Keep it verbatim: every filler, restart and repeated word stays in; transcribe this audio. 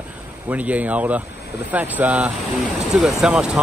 when you're getting older. But the facts are, you've still got so much time.